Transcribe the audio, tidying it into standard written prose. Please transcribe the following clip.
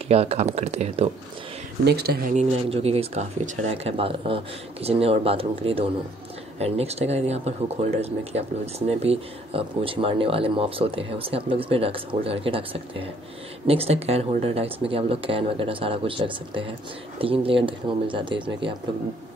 क्या काम करते हैं। तो नेक्स्ट है हैंगिंग रैक, जो कि गाइस काफ़ी अच्छा रैक है किचन और बाथरूम के लिए दोनों। एंड नेक्स्ट है गाइस यहाँ पर हुक होल्डर्स में कि आप लोग जितने भी पोछे मारने वाले मॉप्स होते हैं उसे आप लोग इस पर होल्ड करके रख सकते हैं। नेक्स्ट है can holder racks में कि आप लोग कैन वगैरह सारा कुछ रख सकते हैं। 3 लेयर देखने को मिल जाते हैं इसमें कि आप लोग।